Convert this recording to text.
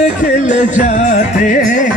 खिल जाते।